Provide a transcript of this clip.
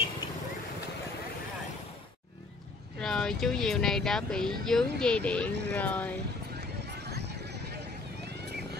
Rồi chú diều này đã bị dướng dây điện rồi.